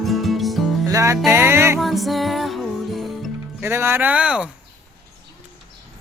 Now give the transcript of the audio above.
Hello, ate! And the ones they're holding. Magandang araw!